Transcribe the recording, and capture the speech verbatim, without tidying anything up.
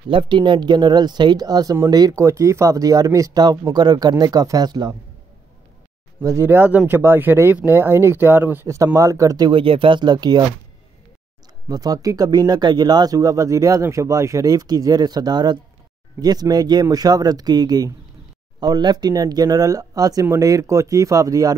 Lieutenant general Syed Asim Munir को Chief of the Army Staff मुकर्रर करने का फ़ैसला। वज़ीर-ए-आज़म शहबाज़ शरीफ ने आईनी इख्तियार इस्तेमाल करते हुए यह फ़ैसला किया। वफाकी काबीना का इजलास हुआ वज़ीर-ए-आज़म शहबाज़ शरीफ की ज़ेर सदारत, जिसमें ये मुशावरत की गई और लेफ्टिनेंट जनरल आसिम मुनीर को chief of the.